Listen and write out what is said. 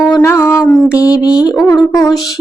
নাম দেবী উর্বশী।